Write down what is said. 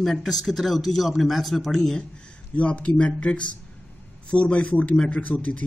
Matrix की तरह होती है जो आपने मैथ्स में पढ़ी है, जो आपकी मैट्रिक्स 4x4 की मैट्रिक्स होती थी।